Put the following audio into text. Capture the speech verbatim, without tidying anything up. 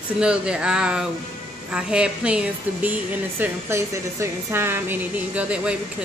To know that I, I had plans to be in a certain place at a certain time and it didn't go that way because.